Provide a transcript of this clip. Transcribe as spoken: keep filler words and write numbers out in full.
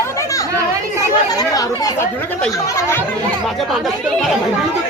आरोपी साथ घेऊ नका ताई. माझ्या बांधाशी तर मला माहिती.